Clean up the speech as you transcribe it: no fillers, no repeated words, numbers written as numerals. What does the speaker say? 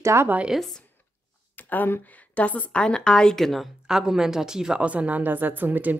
Dabei ist, dass es eine eigene argumentative Auseinandersetzung mit dem